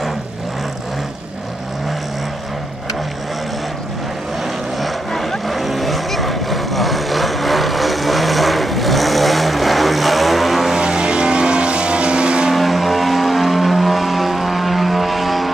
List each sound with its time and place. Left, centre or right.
4.7 s vehicle: centre
10.8 s vehicle: right
12.5 s vehicle: centre